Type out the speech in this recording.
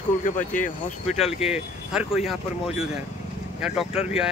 School के बच्चे, hospital के, हर कोई यहाँ पर मौजूद है। यहाँ डॉक्टर भी आए।